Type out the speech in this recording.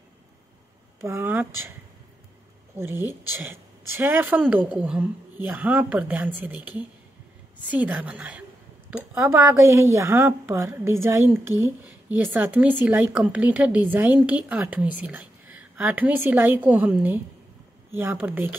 5 और ये 6, 6 फंदों को हम यहाँ पर ध्यान से देखिए सीधा बनाया। तो अब आ गए हैं यहाँ पर डिजाइन की ये 7वीं सिलाई कंप्लीट है, डिजाइन की 8वीं सिलाई। 8वीं सिलाई को हमने यहाँ पर देखिए।